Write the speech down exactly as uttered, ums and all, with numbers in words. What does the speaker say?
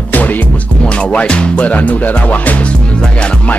Party, it was going alright, but I knew that I would hype as soon as I got a mic.